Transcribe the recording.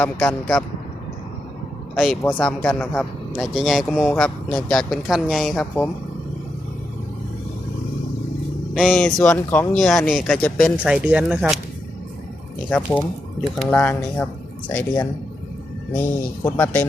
ำกันกับ ไอ้บ่ซ้ำกันนะครับน่าจะใหญ่กว่าหมู่ครับเนื่องจากเป็นขั้นใหญ่ครับผม ในส่วนของเหยื่อนี่ก็จะเป็นไส้เดือนนะครับ นี่ครับผมอยู่ข้างล่างนี่ครับไส้เดือน นี่ขุดมาเต็ม